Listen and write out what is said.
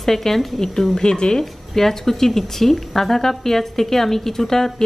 Second একটু ভেজে পেঁয়াজ কুচি দিচ্ছি। আধা কাপ পেঁয়াজ থেকে আমি কিছুটা।